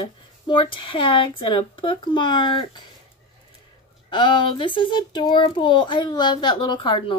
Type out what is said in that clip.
More tags and a bookmark. Oh, this is adorable. I love that little cardinal.